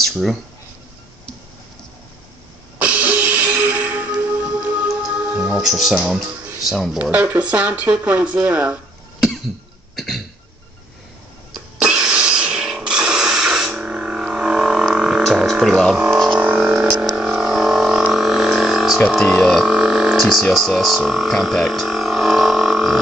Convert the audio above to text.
Screw. An ultrasound soundboard. Ultrasound 2.0. You can tell it's pretty loud. It's got the TCSS or compact.